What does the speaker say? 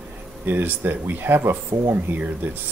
is that we have a form here that's